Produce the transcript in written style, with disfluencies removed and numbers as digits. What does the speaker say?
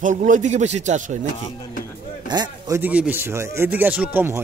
ফলগুলো ওইদিকে বেশি চাষ হয় নাকি? হ্যাঁ, ওইদিকে বেশি হয়, এদিকে আসলে কম হয়।